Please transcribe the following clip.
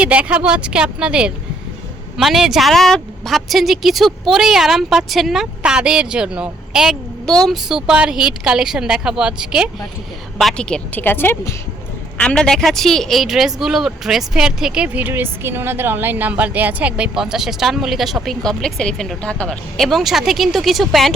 দেখাবো আজকে আপনাদের, মানে যারা ভাবছেন যে কিছু পরেই আরাম পাচ্ছেন না তাদের জন্য একদম super hit collection দেখাবো আজকে বাটিকের। ঠিক আছে, আমরা দেখাচ্ছি এই ড্রেসগুলো ড্রেস ফেয়ার থেকে। ভিডিওর স্ক্রিন ওনাদের অনলাইন নাম্বার দেওয়া আছে, 1/50 Eastern Mallika shopping complex, Elephant Road, Dhaka. এবং সাথে কিন্তু কিছু প্যান্ট।